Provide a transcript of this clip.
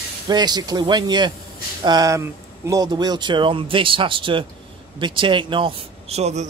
Basically, when you load the wheelchair on, this has to be taken off so that